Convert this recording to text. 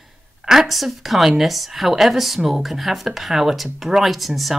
Acts of kindness, however small, can have the power to brighten